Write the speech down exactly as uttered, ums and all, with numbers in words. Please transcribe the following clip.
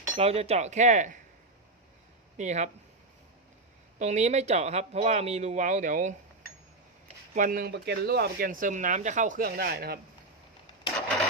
เราจะเจาะแค่ นี่ครับ ตรงนี้ไม่เจาะครับ เพราะว่ามีรูเว้าเดี๋ยว วันหนึ่งประเก็นรั่วประเก็นซึมน้ำจะเข้าเครื่องได้นะครับ